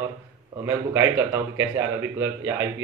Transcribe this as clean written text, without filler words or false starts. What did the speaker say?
और मैं उनको गाइड करता हूँ कि कैसे आरआरबी क्लर्क या आईबीपीएस।